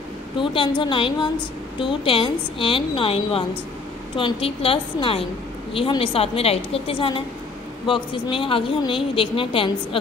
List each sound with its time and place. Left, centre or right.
0.4 s speech: centre